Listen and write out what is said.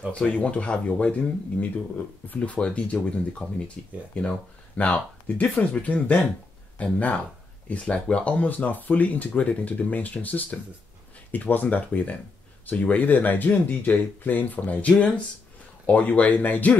So you want to have your wedding, you need to look for a DJ within the community. You know. Now, the difference between then and now is like we are almost now fully integrated into the mainstream system. It wasn't that way then. So you were either a Nigerian DJ playing for Nigerians, or you were a Nigerian.